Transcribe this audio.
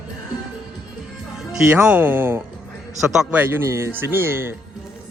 ที่เฮาสต็อกไว้อยู่นี่สิมี